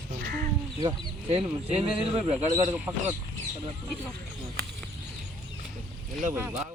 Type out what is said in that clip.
ఇగో chain మీద నిలబడి గడ గడ పక్క. బాగా.